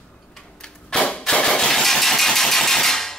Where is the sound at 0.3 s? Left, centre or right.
Centre.